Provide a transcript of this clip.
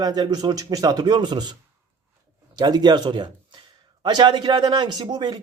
Benzer bir soru çıkmıştı, hatırlıyor musunuz? Geldik diğer soruya. Aşağıdakilerden hangisi bu beylik